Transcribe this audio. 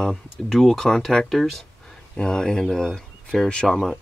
Dual contactors and a ferrous shot